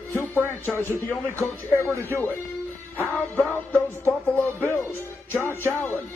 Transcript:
Two franchises, the only coach ever to do it. How about those Buffalo Bills? Josh Allen.